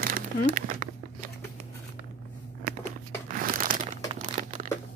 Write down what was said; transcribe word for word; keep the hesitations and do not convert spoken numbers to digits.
Hmm?